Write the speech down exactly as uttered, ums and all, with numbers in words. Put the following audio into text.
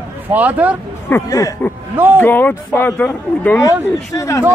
Father? Yeah. No. God, Father, we don't know. No.